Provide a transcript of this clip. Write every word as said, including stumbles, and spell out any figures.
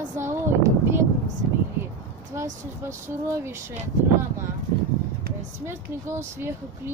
Золой и пеплом замели. Твоя судьба суровейшая драма. Смертный голос сверху.